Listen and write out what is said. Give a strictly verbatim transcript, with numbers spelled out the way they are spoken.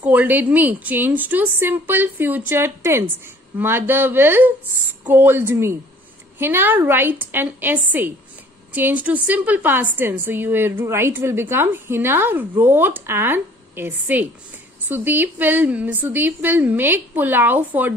Scolded me. Change to simple future tense. Mother will scold me. Hina write an essay. Change to simple past tense. So you write will become Hina wrote an essay. Sudeep will Sudeep will make pulao for.